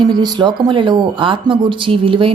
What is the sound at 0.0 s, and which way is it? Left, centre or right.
Speech, centre.